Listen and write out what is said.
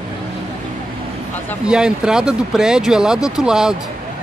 E a entrada do prédio é lá do outro lado.